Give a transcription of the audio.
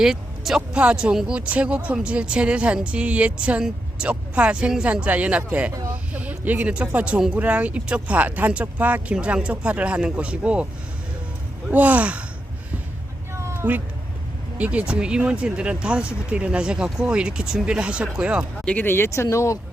쪽파 종구 최고 품질 최대 산지 예천 쪽파 생산자 연합회. 여기는 쪽파 종구랑 잎쪽파, 단쪽파, 김장 쪽파를 하는 곳이고, 와, 우리 여기 지금 임원진들은 5시부터 일어나셔갖고 이렇게 준비를 하셨고요. 여기는 예천 농업.